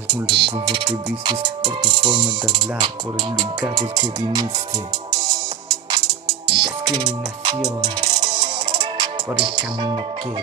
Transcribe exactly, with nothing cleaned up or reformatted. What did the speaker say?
Por cómo te vistes, por tu forma de hablar, por el lugar del que viniste. Discriminación por el camino que.